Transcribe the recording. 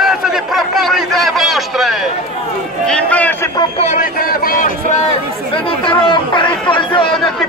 Invece di proporre idee vostre, invece di proporre idee vostre, venite a rompere i coglioni a chi